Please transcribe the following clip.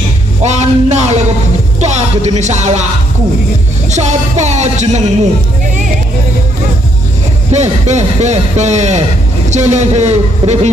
Ana lho buta gedene sawakku. Sapa jenengmu? Jenengku.